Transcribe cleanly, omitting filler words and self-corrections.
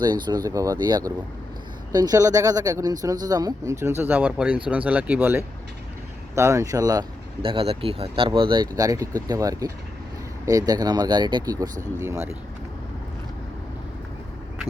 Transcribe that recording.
ইন্স্যুরেন্সে পাবা ইয়া করবো। তো ইনশাল্লাহ দেখা যাক, এখন ইন্স্যুরেন্সে যাবো, ইন্স্যুরেন্সে যাওয়ার পরে ইন্স্যুরেন্স কী বলে তাও ইনশাল্লাহ দেখা যাক কী হয়। তারপর যাই গাড়ি ঠিক করতে হবে আর কি। এই দেখেন আমার গাড়িটা কী করছে, হিন্দি মারি।